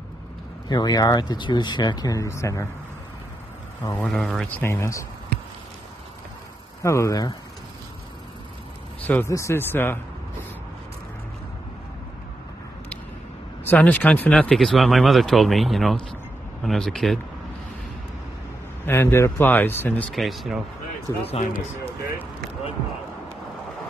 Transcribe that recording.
Here we are at the Jewish Community Center, or whatever its name is. Hello there. So this is, זײַ נישט קיין פֿאַנאַטיק is what my mother told me, when I was a kid. And it applies in this case, to the Zionists. Okay?